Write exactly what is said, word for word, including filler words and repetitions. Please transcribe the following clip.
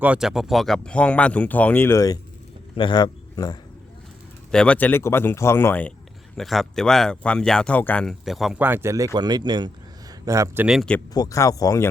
ก็จะพอๆกับห้องบ้านถุงทองนี่เลย นะครับนะ แต่ว่าจะเล็กกว่าบ้านถุงทองหน่อยนะครับ แต่ว่าความยาวเท่ากัน แต่ความกว้างจะเล็กกว่านิดนึง นะครับ จะเน้นเก็บพวกข้าวของอย่าง